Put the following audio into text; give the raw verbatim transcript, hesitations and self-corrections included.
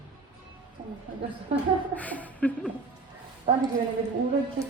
Tamam, hadi o zaman. Ben de güvenemedim. Uğur'a gidecek.